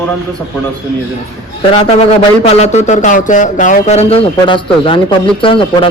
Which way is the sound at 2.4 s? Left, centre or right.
Left.